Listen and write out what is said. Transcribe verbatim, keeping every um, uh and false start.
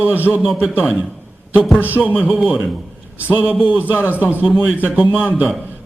Жодного питання. То про що ми говоримо? Слава Богу, зараз там сформується команда.